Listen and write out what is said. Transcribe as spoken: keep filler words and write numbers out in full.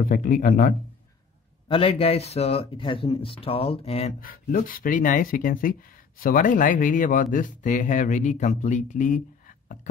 Perfectly or not. Alright guys, so it has been installed and looks pretty nice, you can see. So what I like really about this, they have really completely